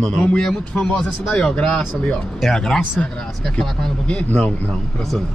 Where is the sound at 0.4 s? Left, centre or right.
Centre.